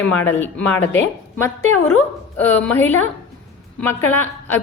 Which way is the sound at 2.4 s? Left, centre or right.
Centre.